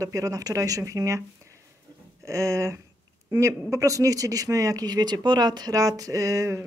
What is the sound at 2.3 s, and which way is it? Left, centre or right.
Speech, right.